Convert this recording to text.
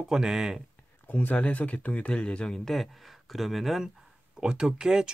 수도권에 공사를 해서 개통이 될 예정인데, 그러면은 어떻게